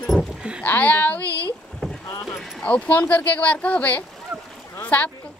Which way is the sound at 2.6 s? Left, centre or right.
Left.